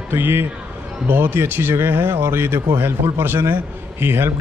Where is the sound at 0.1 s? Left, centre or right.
Right.